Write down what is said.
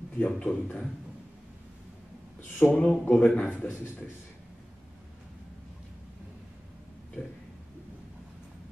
Di autorità, sono governati da se stessi. Cioè,